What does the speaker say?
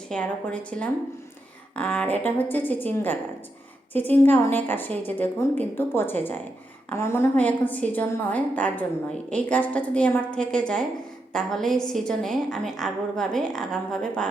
শেয়ারও করেছিলাম। আর এটা হচ্ছে চিচিঙ্গা গাছ। চিচিঙ্গা অনেক আসে, এই যে দেখুন, কিন্তু পচে যায়। আমার মনে হয় এখন সিজন নয়, তার জন্যই। এই গাছটা যদি আমার থেকে যায় তাহলে এই সিজনে আমি আগামভাবে।